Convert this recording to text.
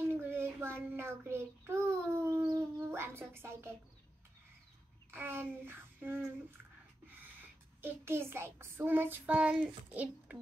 In grade 1, now grade 2. I'm so excited. And it is like so much fun. It